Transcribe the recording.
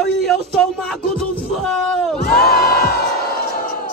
E eu sou o mago do flow.